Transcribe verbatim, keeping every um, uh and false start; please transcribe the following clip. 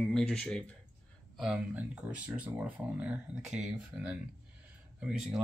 Major shape. Um, and of course there's the waterfall in there and the cave, and then I'm using a lot.